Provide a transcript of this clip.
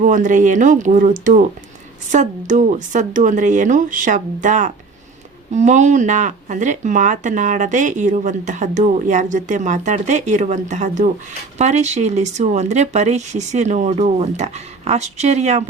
ಅಂದರೆ ಏನು? ಗುರುತು. ಸದ್ದು, ಸದ್ದು ಅಂದರೆ ಏನು? ಶಬ್ದ. ಮೌನ ಅಂದರೆ ಮಾತನಾಡದೇ ಇರುವಂತಹದ್ದು, ಯಾರ ಜೊತೆ ಮಾತಾಡದೇ ಇರುವಂತಹದ್ದು. ಪರಿಶೀಲಿಸು ಅಂದರೆ ಪರೀಕ್ಷಿಸಿ ನೋಡು ಅಂತ. ಆಶ್ಚರ್ಯ.